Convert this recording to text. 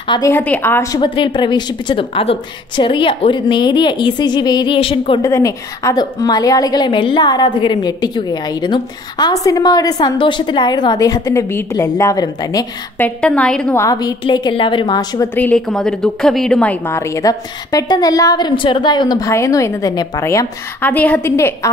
അദ്ദേഹത്തെ ആശുപത്രിയിൽ പ്രവേശിപ്പിച്ചതും അതും ചെറിയ ഒരു നേരിയ ECG variation കൊണ്ട് തന്നെ അത് മലയാളികളെയും എല്ലാ ആരാധകരും ഞെട്ടിക്കുകയായിരുന്നു. ആ സിനിമയുടെ സന്തോഷത്തിലായിരുന്നു അദ്ദേഹത്തിന്റെ വീട്ടിലെല്ലാവരും തന്നെ. പെട്ടെന്നായിരുന്നു ആ വീട്ടിലേക്ക് എല്ലാവരും ആശുപത്രിയിലേക്കും അതൊരു ദുഃഖ വീടുമായി മാറിയത്. പെട്ടെന്ന് എല്ലാവരും ചെറുതായി ഒന്ന് ഭയന്നു എന്ന് തന്നെ പറയാം. അദ്ദേഹത്തിന്റെ